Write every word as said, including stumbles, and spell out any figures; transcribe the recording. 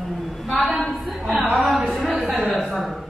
பாதாம் பிசின். பாதாம் பிசின். சர்பத்.